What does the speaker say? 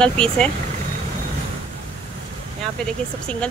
Piece है। यहाँ पे देखिए सब सिंगल।